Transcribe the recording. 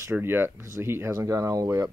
Stirred yet because the heat hasn't gone all the way up.